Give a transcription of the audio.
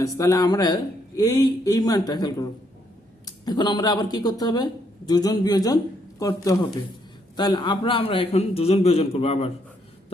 তাহলে আমরা এই মানটা খেয়াল করো, এখন আমরা আবার কি করতে হবে? যোজন বিয়োজন করতে হবে। তাহলে আমরা এখন যোজন বিয়োজন করবো আবার।